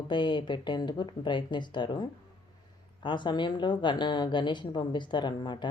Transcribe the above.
పై పెట్టేందుకు ప్రయత్నిస్తారు. ఆ సమయంలో గణేష్ని పంపిస్తారనమాట.